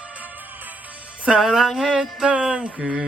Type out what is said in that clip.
사랑했던.